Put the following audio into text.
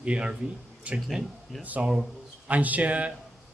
ARV treatment. So I share.